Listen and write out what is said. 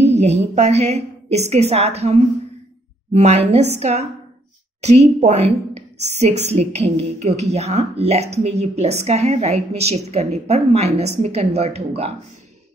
यहीं पर है, इसके साथ हम माइनस का 3.6 लिखेंगे क्योंकि यहाँ लेफ्ट में ये प्लस का है, राइट में शिफ्ट करने पर माइनस में कन्वर्ट होगा।